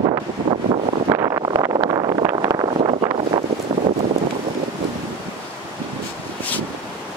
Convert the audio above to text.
(no speech)